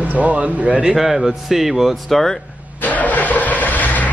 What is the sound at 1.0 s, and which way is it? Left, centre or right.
Speech, centre.